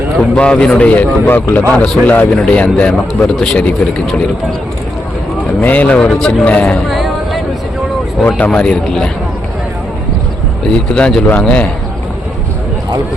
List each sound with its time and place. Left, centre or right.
0.2 s a man's voice: centre
5.5 s speech: centre
6.1 s a man's voice: centre
6.7 s a sound: centre
8.5 s a man's voice: centre
10.7 s a man's voice: centre